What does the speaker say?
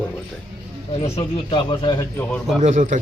তাইলে সহযোগিতা করবা, সাহায্য করবা। কংগ্রেসও।